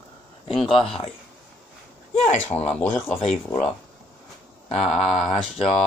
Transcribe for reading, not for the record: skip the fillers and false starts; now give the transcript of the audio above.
應該係，因為從來冇出過飛虎咯。啊啊！出咗。